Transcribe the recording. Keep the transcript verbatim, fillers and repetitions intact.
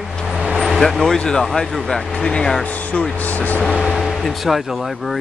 That noise is a hydrovac cleaning our sewage system. Inside the library.